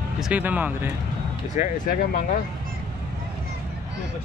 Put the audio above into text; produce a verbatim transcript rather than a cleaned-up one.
इसके कितने मांग रहे हैं? इसका इसका क्या मांगा?